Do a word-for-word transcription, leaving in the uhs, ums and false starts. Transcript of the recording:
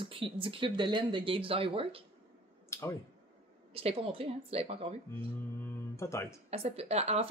Du, du club de laine de Gage Dye Work. Ah oui. Je l'ai pas montré, hein? Tu l'avais pas encore vu. Hmm, peut-être. Elle s'appelle- En